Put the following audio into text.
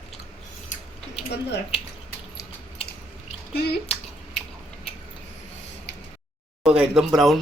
बंद कर. बघा, एकदम ब्राऊन.